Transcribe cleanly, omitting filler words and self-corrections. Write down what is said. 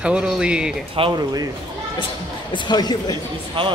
Totally. It's how to live. It's how you live. It's how.